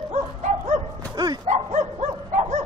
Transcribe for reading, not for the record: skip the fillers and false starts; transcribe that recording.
Ay.